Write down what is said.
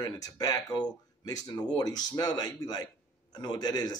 and the tobacco mixed in the water. You smell that, you be like, I know what that is.